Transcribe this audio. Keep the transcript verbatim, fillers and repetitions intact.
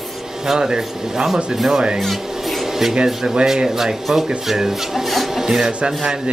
Oh, they're it's almost annoying because the way it like focuses, you know, sometimes.